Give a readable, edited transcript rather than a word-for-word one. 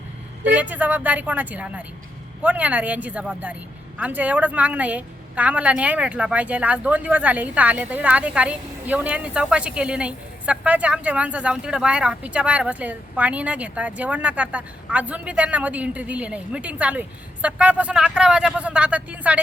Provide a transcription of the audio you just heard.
तर याची जबाबदारी कोणाची राहणार आहे? कोण घेणार आहे यांची जबाबदारी? आमचं एवढंच मागणं आहे का आम्हाला न्याय भेटला पाहिजे. आज 2 दिवस झाले इथं आले तर इथं अधिकारी येऊन यांनी चौकशी केली नाही. सकाळचे आमचे माणसं जाऊन तिकडं बाहेर ऑफिसच्या बाहेर बसले, पाणी न घेता, जेवण न करता. अजून बी त्यांना मध्ये एंट्री दिली नाही. मीटिंग चालू आहे सकाळपासून, 11 वाजेपासून तर आता 3 साडे.